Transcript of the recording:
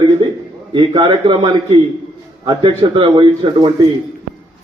జరిగింది. ఈ కార్యక్రమానికి అధ్యక్షత వహించినటువంటి